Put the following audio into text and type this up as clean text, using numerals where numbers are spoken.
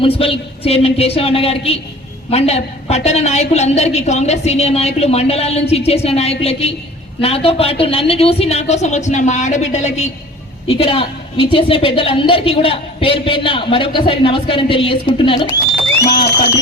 Municipal chairman కేశవన్న గారికి, పట్టణ నాయకులందరికీ, కాంగ్రెస్ సీనియర్ నాయకులు, మండలాల నుంచి ఇచ్చేసిన నాయకులకి, నాతో పాటు నన్ను చూసి నా కోసం వచ్చిన మా ఆడబిడ్డలకి, ఇక్కడ విచ్చేసిన పెద్దలందరికీ కూడా పేరు పేరున మరొకసారి నమస్కారం తెలియజేసుకుంటున్నాను. మా